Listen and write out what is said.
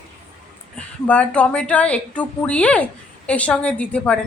বা টমেটো একটু পুড়িয়ে এর সঙ্গে দিতে পারেন।